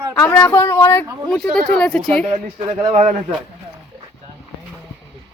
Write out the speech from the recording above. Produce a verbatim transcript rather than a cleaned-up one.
আমরা এখন অনেক উঁচুতে চলে এসেছি। নিচটা দেখালে বাগানে যায়।